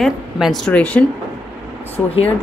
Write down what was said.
Menstruation. So here.